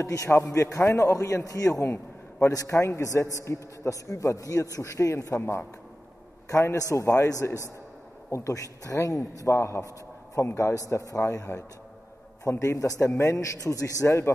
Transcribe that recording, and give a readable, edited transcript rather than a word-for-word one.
Dich haben wir keine Orientierung, weil es kein Gesetz gibt, das über dir zu stehen vermag. Keines so weise ist und durchtränkt wahrhaft vom Geist der Freiheit, von dem, dass der Mensch zu sich selber